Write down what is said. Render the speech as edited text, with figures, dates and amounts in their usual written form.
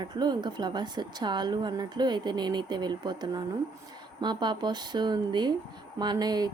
ఇంకా ఫ్లవర్స్ చాలు అన్నట్లు అయితే నేనైతే వెళ్ళిపోతున్నాను. మా పాప వస్తుంది, మా అన్నయ్య.